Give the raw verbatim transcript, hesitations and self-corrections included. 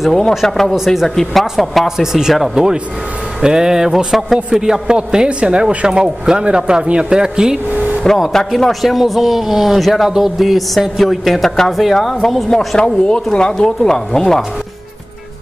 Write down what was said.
Eu vou mostrar para vocês aqui passo a passo esses geradores. É, eu vou só conferir a potência, né? Eu vou chamar o câmera para vir até aqui. Pronto, aqui nós temos um, um gerador de cento e oitenta K V A. Vamos mostrar o outro lá do outro lado. Vamos lá.